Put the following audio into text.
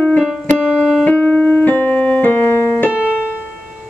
(no speech)